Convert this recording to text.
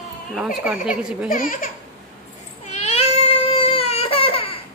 Launch କରିଦେଇକି ଯିବେ ହେରି।